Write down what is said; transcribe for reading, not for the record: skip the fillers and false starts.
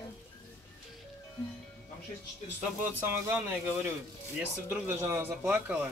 Чтобы вот самое главное, я говорю, если вдруг даже она заплакала.